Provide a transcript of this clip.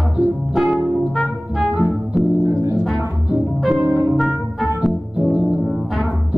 (no speech)